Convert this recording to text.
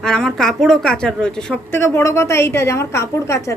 আর আমার কাপড়ও কাচার রয়েছে। সব থেকে বড় কথা এইটা যে আমার কাপড় কাচার।